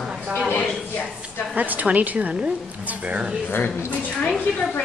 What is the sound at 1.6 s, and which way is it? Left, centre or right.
A woman's voice, right.